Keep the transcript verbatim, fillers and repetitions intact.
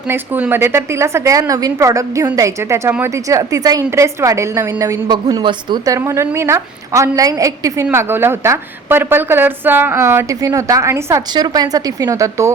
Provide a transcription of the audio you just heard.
नाही स्कूलमध्ये, तर तिला सगळ्या नवीन प्रॉडक्ट घेऊन द्यायचे, त्याच्यामुळे तिच्या तिचा इंटरेस्ट वाढेल नवीन नवीन बघून वस्तू. तर म्हणून मी ना ऑनलाईन एक टिफिन मागवला होता. पर्पल कलरचा टिफिन होता आणि सातशे रुपयांचा टिफिन होता तो.